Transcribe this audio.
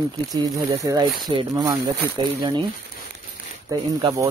की चीज है, जैसे लाइट शेड में मांगे थी कई जनी, तो इनका बहुत।